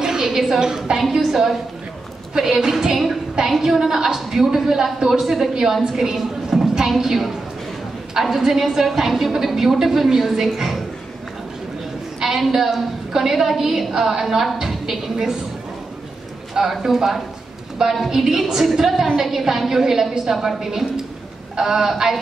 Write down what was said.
KK sir, thank you sir for everything. Thank you ನನ್ನ ಅಷ್ಟು beautiful ಆಗಿ ತೋರಿಸಿದ್ದಕ್ಕೆ on screen. Thank you. Arjun Janya sir, thank you for the beautiful music. And ಕೊನೆಯದಾಗಿ, I am not taking this too far, but ಇಡೀ ಚಿತ್ರತಂಡಕ್ಕೆ thank you ಹೇಳಕ್ಕೆ ಇಷ್ಟಪಡ್ತೀನಿ. I.